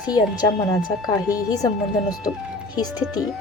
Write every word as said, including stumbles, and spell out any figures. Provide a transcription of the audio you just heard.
यांच्या मनाचा काहीही संबंध नसतो. ही स्थिती.